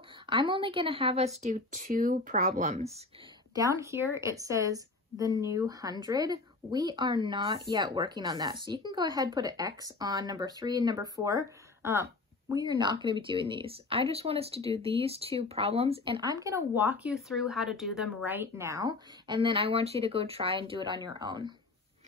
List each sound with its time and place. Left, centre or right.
0.3 s speech: centre
3.5 s a woman's voice: centre